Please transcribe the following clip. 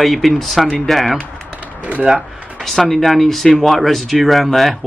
You've been sanding down, look at that, sanding down and you're seeing white residue around there.